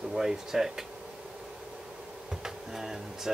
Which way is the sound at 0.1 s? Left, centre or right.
Centre.